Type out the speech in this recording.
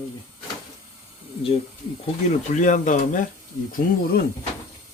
이제 이 고기를 분리한 다음에 이 국물은